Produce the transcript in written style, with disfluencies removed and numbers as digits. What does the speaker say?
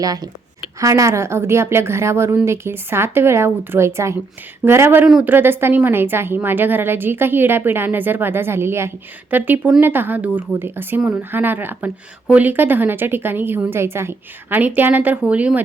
आहे. हा नारळ अगदी आपल्या घरावरून देखील 7 वेळा उतरवायचा आहे. घरावरून उतरत असताना म्हणायचं आहे, माझ्या घराला जी काही इडापिडा नजरबाधा झालेली आहे तर ती पूर्णतः दूर होऊ दे, असे म्हणून हा नारळ आपण होलिका दहनाच्या ठिकाणी घेऊन जायचा आहे. आणि त्यानंतर होळीमध्ये.